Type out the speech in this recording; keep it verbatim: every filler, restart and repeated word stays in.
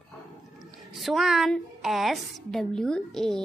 Swan, S W A.